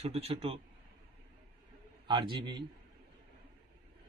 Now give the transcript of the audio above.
ছোট ছোট RGB।